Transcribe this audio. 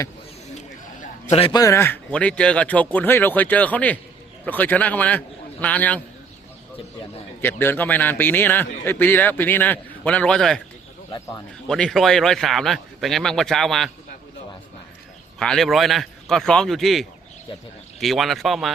สไนเปอร์นะ วันนี้เจอกับโชกุนเฮ้ยเราเคยเจอเขานี่ เราเคยชนะเขามานะ นานยัง 7 เดือนได้ 7 เดือนก็ไม่นานปีนี้นะเอ้ยปีที่แล้วปีนี้นะวันนั้นร้อยเท่าไหร่ 100 ปอนด์ วันนี้103นะเป็นไงบ้างเมื่อเช้ามา สบายสบาย ผ่านเรียบร้อยนะ ก็ซ้อมอยู่ที่ เกียรติเพชรครับ กี่วันละซ้อมมา